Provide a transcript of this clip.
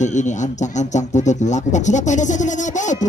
Ini ancang-ancang Putut lakukan sudah pendek saja dengan ball.